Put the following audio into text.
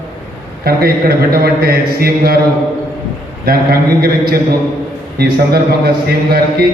కనుక ఇక్కడ పెట్టమంటే సీఎం గారు దానికి అంగీకరించారు. ఈ సందర్భంగా సీఎం గారికి.